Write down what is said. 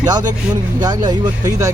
ಯಾವುದೇ ಇವನಿಗೆ ಈಗಾಗಲೇ 55.